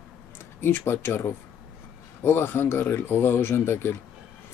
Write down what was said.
Ինչ պատճառով, ով է խանգարել, ով է օժանդակել։